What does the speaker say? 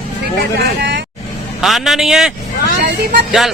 हारना नहीं है, चल।